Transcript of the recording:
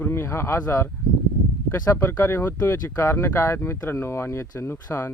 कृमी हा आजार कशा प्रकारे होतो, याची कारणं काय आहेत मित्रांनो, आणि याचं नुकसान.